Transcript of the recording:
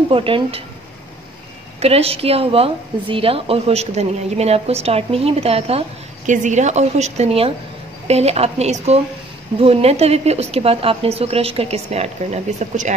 Important crush किया हुआ ज़ीरा और खुश्क धनिया। ये मैंने आपको स्टार्ट में ही बताया था कि ज़ीरा और खुश्क धनिया पहले आपने इसको भूनना है तवे पे, उसके बाद आपने इसको क्रश करके इसमें ऐड करना है। ये सब कुछ।